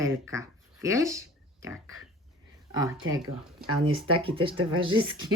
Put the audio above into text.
Wiesz? Tak. O, tego. A on jest taki też towarzyski.